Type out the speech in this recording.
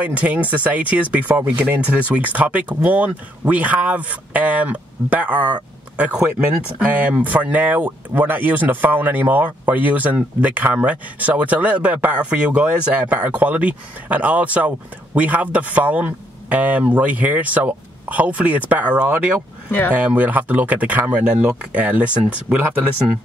Things to say to you before we get into this week's topic. One, we have better equipment. For now, we're not using the phone anymore. We're using the camera, so it's a little bit better for you guys, better quality. And also, we have the phone right here, so hopefully it's better audio. Yeah. We'll have to look at the camera and then listen. We'll have to listen.